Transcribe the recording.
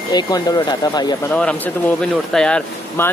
1 quintal उठाता भाई अपना, और हमसे तो वो भी नहीं उठता यार। मान।